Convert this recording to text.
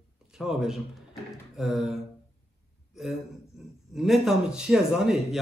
Çawa bêjim? Nêta min çi ye zanî?